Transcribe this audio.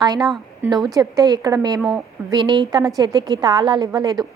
అయినా నువ్వు చెప్తే ఇక్కడ మేము విని తన చేతికి తాళాలు ఇవ్వలేదు.